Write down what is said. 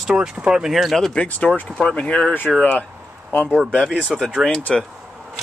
Storage compartment here, another big storage compartment here. Here's your onboard bevies with a drain to